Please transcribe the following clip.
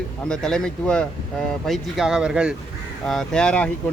அந்த தலைமைத்துவ பயிற்சிக்காக அவர்கள் தயாராகி.